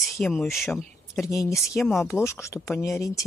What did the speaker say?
Схему еще. Вернее, не схему, а обложку, чтобы они ориентировались.